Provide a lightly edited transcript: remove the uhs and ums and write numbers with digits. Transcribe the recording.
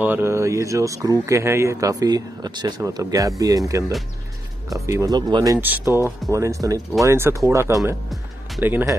और ये जो स्क्रू के हैं ये काफ़ी अच्छे से, मतलब गैप भी है इनके अंदर काफ़ी, मतलब 1 इंच तो नहीं, 1 इंच से थोड़ा कम है लेकिन है।